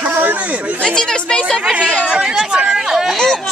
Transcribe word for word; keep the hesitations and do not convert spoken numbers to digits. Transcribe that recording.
Come on in. Let's see, there's space over here.